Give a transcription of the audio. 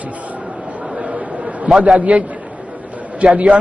است. ما در یک جریان.